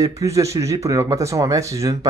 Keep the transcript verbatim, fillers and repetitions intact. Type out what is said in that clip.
Plusieurs chirurgies pour une augmentation mammaire chez une.